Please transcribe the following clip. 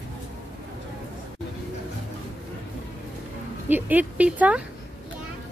You eat pizza? Yeah.